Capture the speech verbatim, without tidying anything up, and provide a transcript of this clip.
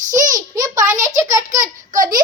शी, ही पाण्याची कटकट कधी.